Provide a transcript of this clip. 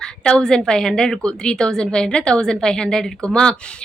1500 இருக்கும். 3500, 1500 இருக்குமா?